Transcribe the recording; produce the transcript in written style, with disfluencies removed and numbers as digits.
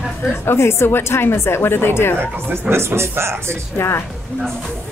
Okay, so what time is it? What did they do? This was fast. Yeah.